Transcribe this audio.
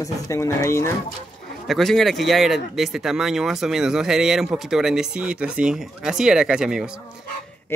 No sé si tengo una gallina. La cuestión era que ya era de este tamaño más o menos, ¿no? O sea, ya era un poquito grandecito, así. Así era casi, amigos.